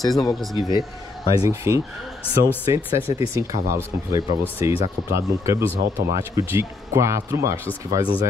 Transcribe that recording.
Vocês não vão conseguir ver, mas enfim, são 165 cavalos, como falei pra vocês, acoplado num câmbio automático de 4 marchas, que faz um